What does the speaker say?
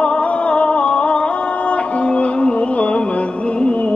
وهو مذموم.